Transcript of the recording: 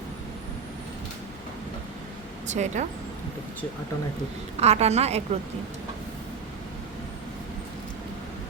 আচ্ছা, এটা এটা হচ্ছে 8 আনা 1 রত্তি। 8 আনা 1 রত্তি।